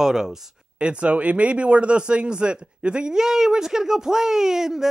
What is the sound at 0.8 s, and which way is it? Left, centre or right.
Speech, right.